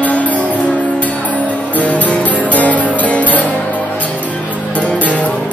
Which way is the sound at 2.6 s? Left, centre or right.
Left.